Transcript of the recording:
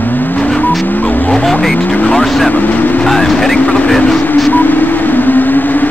Global 8 to car 7. I'm heading for the pits.